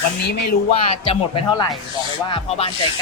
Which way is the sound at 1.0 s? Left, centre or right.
Centre.